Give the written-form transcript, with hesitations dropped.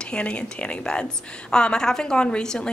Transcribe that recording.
Tanning and tanning beds. I haven't gone recently.